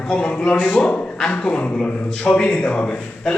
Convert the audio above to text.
Common গুলো নিব, uncommon গুলো নিব, সবই নিতে হবে। তাহলে।